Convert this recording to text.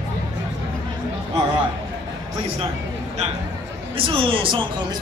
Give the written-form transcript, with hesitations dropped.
All right. Please don't. No. This is a little song called Miss.